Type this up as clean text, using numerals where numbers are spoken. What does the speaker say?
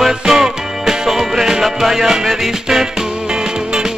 Beso que sobre la playa me diste tú.